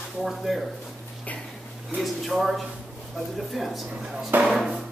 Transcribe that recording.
Forth there. He is in charge of the defense of the House of Parliament.